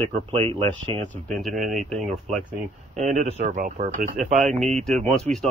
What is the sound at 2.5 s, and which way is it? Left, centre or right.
Speech, right.